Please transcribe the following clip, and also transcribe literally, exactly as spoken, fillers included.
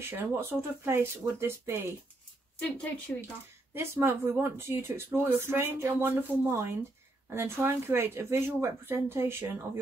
What sort of place would this be? Vimto Chewy Bar. This month we want you to explore your strange and wonderful mind and then try and create a visual representation of your